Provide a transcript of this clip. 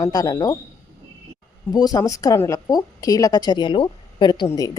ప్రాంతాలలో భూ సంస్కరణలకు కీలక చర్యలు పెడుతుంది.